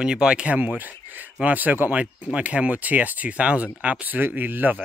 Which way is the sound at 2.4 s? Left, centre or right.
Right.